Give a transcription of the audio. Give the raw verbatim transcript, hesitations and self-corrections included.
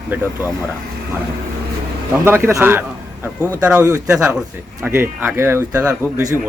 বেটা তো আমরা মারা। তখন তারা কিটা আর আর খুব তারা ওই অত্যাচার করছে। আগে। আগে অত্যাচার খুব বেশি।